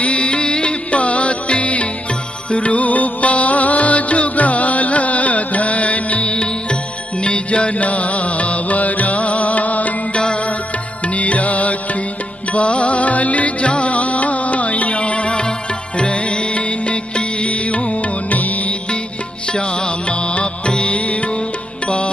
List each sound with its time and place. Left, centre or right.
0.0 s music: left
20.1 s music: left